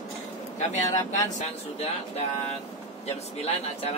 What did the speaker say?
Kami harapkan sudah dan jam 9 acara.